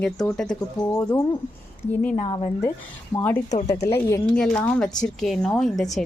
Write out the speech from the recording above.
இங்கே தோட்டத்துக்கு போதும். இனி நான் வந்து மாடி தோட்டத்தில் எங்கெல்லாம் வச்சுருக்கேனோ இந்த செடி.